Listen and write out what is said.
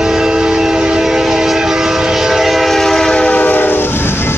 (no speech)